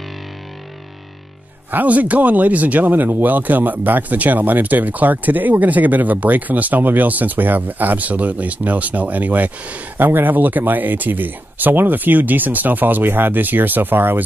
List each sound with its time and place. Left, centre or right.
1.7 s speech: right